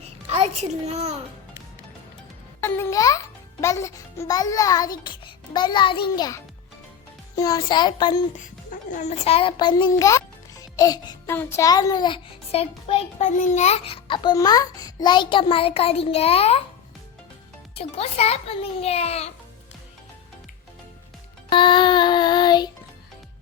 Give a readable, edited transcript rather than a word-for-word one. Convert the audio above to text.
அடிச்சிடணும். பண்ணுங்க. பெல் அடிங்க. நம்ம ஷேர் பண்ணுங்க. நம்ம சேனலை சப்ஸ்கிரைப் பண்ணுங்க. அப்புறமா லைக்கை மறக்காதீங்க. ஷேர் பண்ணுங்க. பாய்.